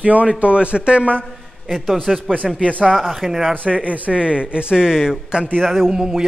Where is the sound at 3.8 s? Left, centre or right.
Right.